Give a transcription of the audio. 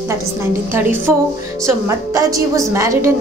That is 1934. So Mataji was married in